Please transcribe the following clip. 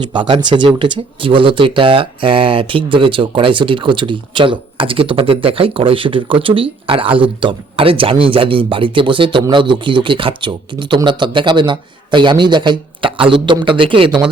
বাগান সেজে উঠেছে। কি বলতো এটা? ঠিক ধরেছো, কড়াইশুটির কচুরি। চলো আজকে তোমাদের দেখাই কড়াইশুটির কচুরি আর আলুর দম। আরে জানি জানি, বাড়িতে বসে তোমরাও লুকিয়ে লুকিয়ে খাচ্ছ, কিন্তু তোমরা তো দেখাবে না, তাই আমিই দেখাই। তা আলুর দমটা দেখে তোমাদের।